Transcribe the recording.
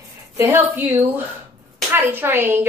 To help you potty train.